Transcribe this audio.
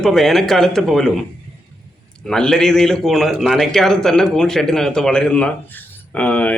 ഇപ്പോൾ വേനൽക്കാലത്ത് പോലും നല്ല രീതിയിൽ കൂണ് നനയ്ക്കാതെ തന്നെ കൂൺ ഷെഡിനകത്ത് വളരുന്ന.